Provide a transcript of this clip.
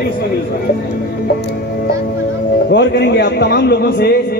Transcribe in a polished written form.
उसमें मिल रहा है। गौर करेंगे आप तमाम लोगों से।